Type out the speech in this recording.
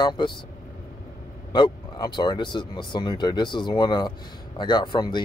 Compass. Nope, I'm sorry, this isn't the Sanuto. This is the one I got from the